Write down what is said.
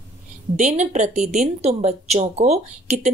दिन प्रतिदिन तुम बच्चों को कितने।